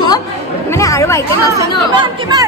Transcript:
মানে আৰু আইটেম আছে ন? কিমান?